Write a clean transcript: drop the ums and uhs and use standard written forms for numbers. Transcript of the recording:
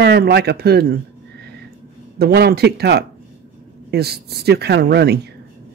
Firm like a pudding. The one on TikTok is still kind of runny.